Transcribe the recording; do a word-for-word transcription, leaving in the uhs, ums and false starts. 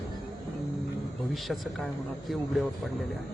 अं, भविष्याचं काय होणार ते उघड्यावर पडलेले आहे.